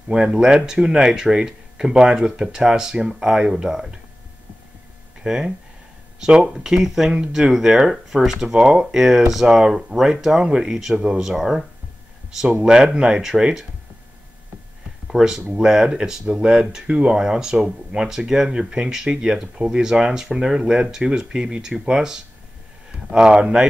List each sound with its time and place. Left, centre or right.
0.1 s speech: centre
5.2 s speech: centre
11.0 s speech: centre
11.2 s speech: centre
12.6 s speech: centre
15.0 s speech: centre